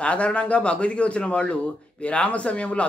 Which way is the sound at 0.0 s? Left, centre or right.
Left.